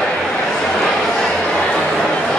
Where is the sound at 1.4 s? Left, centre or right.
Centre.